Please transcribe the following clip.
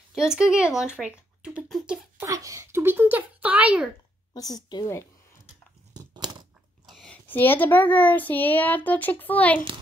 Dude, let's go get a lunch break. Dude, we can get fired. Dude, we can get fired. Let's just do it. See you at the burger. See you at the Chick-fil-A.